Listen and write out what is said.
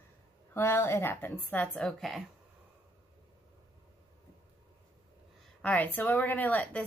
Well, it happens. That's okay. All right, so what we're gonna let this